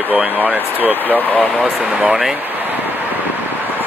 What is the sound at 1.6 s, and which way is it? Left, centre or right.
Speech, centre.